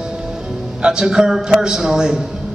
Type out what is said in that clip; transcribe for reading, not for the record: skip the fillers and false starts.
I took her personally.